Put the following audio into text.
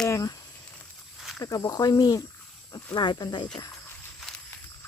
ง แล้วก็บ่ค่อยมีหลายปานใดจ้ะ